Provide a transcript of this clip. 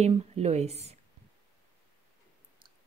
Tim Lewis.